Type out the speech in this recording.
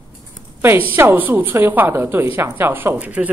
被酵素催化的对象叫受体，所以。